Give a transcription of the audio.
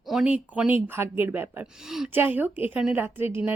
অনেক অনেক ভাগ্যের ব্যাপার। যাই হোক, এখানে রাত্রে ডিনার।